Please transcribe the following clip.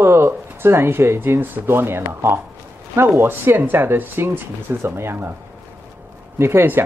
自然医学已经10多年了哈，那我现在的心情是怎么样呢？你可以想。